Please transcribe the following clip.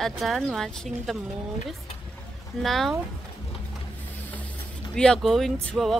Are done watching the movies. Now we are going to our